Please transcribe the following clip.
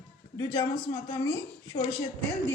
2 চামচ মতো আমি সর্ষের তেল দিয়ে।